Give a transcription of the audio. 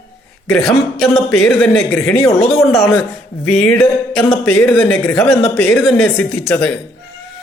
ഗൃഹം എന്ന പേര് തന്നെ ഗൃഹിണി ഉള്ളതുകൊണ്ടാണ് വീട് എന്ന പേര് തന്നെ, ഗൃഹം എന്ന പേര് തന്നെ സിദ്ധിച്ചത്.